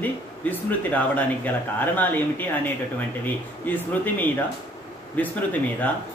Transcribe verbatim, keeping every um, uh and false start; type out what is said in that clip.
విస్మృతి రావడానికి గల కారణాలు ఏమిటి అనేటటువంటివి ఈ స్మృతి మీద, విస్మృతి మీద.